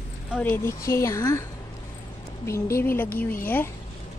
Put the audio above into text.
और ये देखिए यहाँ भिंडी भी लगी हुई है।